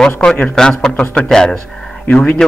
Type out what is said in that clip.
Kiosko ir transporto stotelės. И увидел.